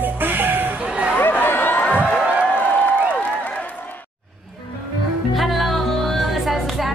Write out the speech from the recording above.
Halo, saya Susi.